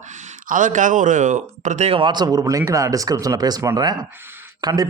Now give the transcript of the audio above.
அதற்காக ஒரு பிரத்யேக WhatsApp group link நான் டிஸ்கிரிப்ஷனில் பேஸ்ட் பண்ணுறேன். கண்டிப்பாக.